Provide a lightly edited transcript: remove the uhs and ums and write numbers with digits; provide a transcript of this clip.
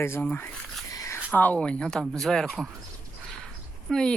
А онь, отам зверху. Ну і